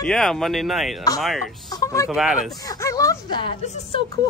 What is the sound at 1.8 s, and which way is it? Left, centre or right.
Speech, centre.